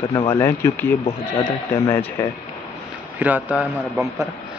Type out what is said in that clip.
करने वाले हैं क्योंकि ये बहुत ज़्यादा डैमेज है। फिर आता है हमारा बम्पर।